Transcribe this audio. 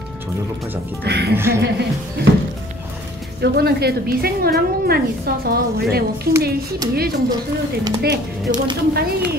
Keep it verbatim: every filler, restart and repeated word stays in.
전혀 급하지 않기 때문에. 요거는 그래도 미생물 항목만 있어서 원래 네. working day 십이 일 정도 소요되는데 네. 요건 좀 빨리.